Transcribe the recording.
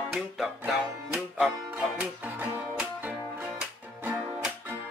Mute up, down, mute up, up, mute.